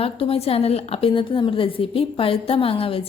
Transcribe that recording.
Back to my channel. അപ്പോൾ ഇന്നത്തെ നമ്മുടെ റെസിപ്പി പഴുത്ത മാങ്ങ വെച്ച്.